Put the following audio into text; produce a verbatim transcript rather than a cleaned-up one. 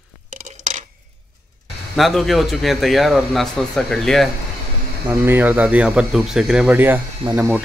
नहा धो के हो चुके हैं तैयार और नाश्ता वास्ता कर लिया है। मम्मी और दादी यहाँ पर धूप सेक रहे हैं बढ़िया। मैंने मोटर।